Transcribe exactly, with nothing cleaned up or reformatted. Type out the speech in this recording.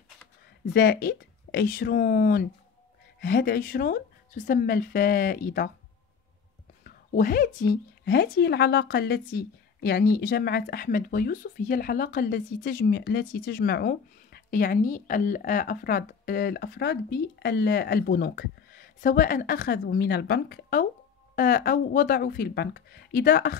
زائد عشرون. هاد عشرون تسمى الفائدة. وهذه هذه العلاقة التي يعني جمعت أحمد ويوسف هي العلاقة التي تجمع التي تجمع يعني الأفراد الأفراد بالبنوك، سواء أخذوا من البنك أو أو وضعوا في البنك. إذا.